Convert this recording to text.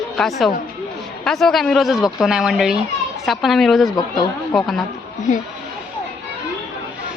कासव. कासव काय आम्ही रोजच बघतो नाही मंडळी, साप पण आम्ही रोजच बघतो कोकणात.